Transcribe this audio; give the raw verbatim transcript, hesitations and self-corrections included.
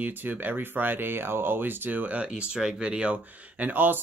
YouTube every Friday. I'll always do an Easter egg video. And also,